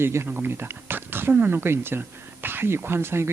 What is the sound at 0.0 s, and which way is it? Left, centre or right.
Speech, right.